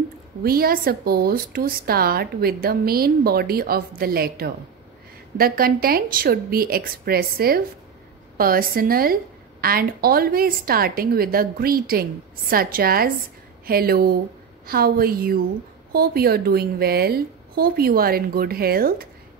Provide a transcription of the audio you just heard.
We are supposed to start with the main body of the letter. The content should be expressive, personal, and always starting with a greeting such as hello, how are you, hope you are doing well, hope you are in good health.